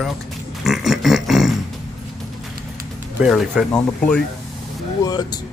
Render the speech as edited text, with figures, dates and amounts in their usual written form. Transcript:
Barely fitting on the plate. What?